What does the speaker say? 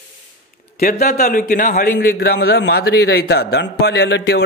ತೇರದಾಳ ತಾಲೂಕಿನ ಹಳಿಂಗಳಿ ಗ್ರಾಮದ ಮಾದರಿ ರೈತ ದಂಡ್ಪಾಲ್ ಯಲ್ಲಟ್ಟಿ ಅವರ.